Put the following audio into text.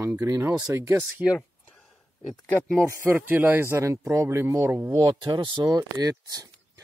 Greenhouse. I guess here it got more fertilizer and probably more water, so it